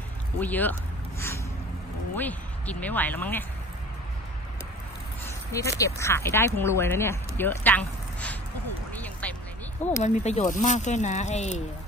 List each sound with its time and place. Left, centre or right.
0.4 s speech: centre
2.1 s speech: centre
5.2 s speech: centre
8.9 s quack: centre
9.8 s speech: centre
10.0 s speech: left